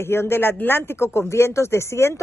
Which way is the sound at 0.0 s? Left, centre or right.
Left.